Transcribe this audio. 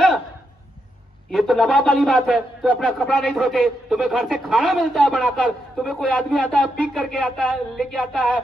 ये तो नवाब वाली बात है। तो अपना कपड़ा नहीं धोते, तुम्हें घर से खाना मिलता है बनाकर, तुम्हें कोई आदमी आता है पिक करके आता है, लेके आता है।